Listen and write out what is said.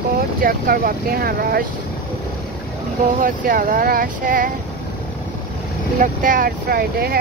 को चेक करवाते हैं रश, बहुत ज़्यादा रश है, लगता है आज फ्राइडे है।